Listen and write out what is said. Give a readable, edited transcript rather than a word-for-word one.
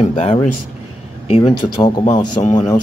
Embarrassed even to talk about someone else.